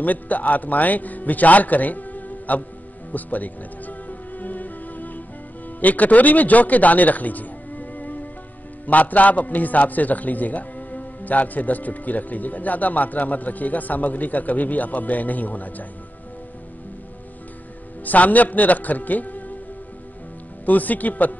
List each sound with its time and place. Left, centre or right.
0.0 s a man's voice: left
3.1 s music: left
5.8 s a man's voice: left
18.0 s a man's voice: left
20.6 s a man's voice: left